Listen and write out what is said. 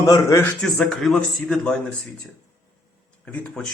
Нарешті закрила всі дедлайни в світі. Відпочинь.